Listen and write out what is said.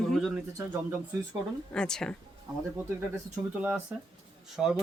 জন্য নিতে চাই জমজম সুইস কটন। আচ্ছা, আমাদের প্রত্যেকটা ড্রেসের ছবি তোলা আছে।